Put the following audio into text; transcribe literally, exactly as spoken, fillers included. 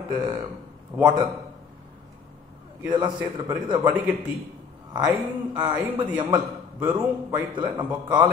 Water இதெல்லாம் சேர்த்துட்ட பிறகு இதை வடிகட்டி ஐ ஐம்பது எம்எல் வெறும் வயிற்றுல நம்ம காலை.